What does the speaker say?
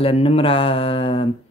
النمرة.